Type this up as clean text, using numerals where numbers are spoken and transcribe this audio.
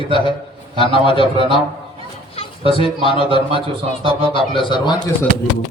आहे, त्यांना माझा प्रणाम. तसेच मानव धर्माचे संस्थापक, आपल्या सर्वांचे सद्गुरू.